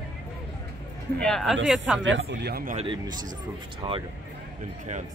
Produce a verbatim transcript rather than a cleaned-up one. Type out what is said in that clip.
Ja, also jetzt haben wir es. Und die haben wir halt eben nicht, diese fünf Tage in Cairns.